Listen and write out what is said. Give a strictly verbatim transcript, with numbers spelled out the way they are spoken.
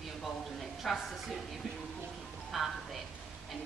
Be involved in that. Trusts are certainly a very important part of that. And